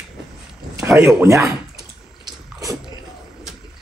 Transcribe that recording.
还有呢。